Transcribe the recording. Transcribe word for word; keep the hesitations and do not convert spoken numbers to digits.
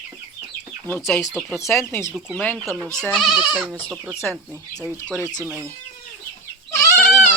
Ну, цей стопроцентний з документами, все, бо цей не стопроцентний, це від кориці мені. А цей має.